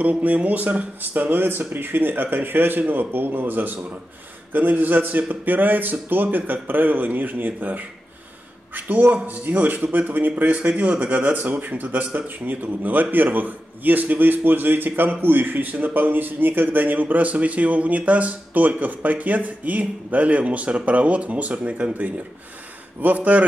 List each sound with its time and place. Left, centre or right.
0.0 s speech: right